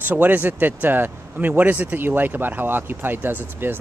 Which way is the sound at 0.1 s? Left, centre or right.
Right.